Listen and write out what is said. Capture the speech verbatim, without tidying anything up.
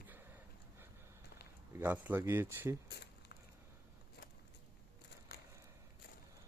গাছ লাগিয়েছি।